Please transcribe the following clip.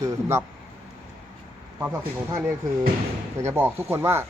คือสำหรับ ความศักดิ์สิทธิ์ของท่านเนี่ยคืออยากจะบอกทุกคนว่า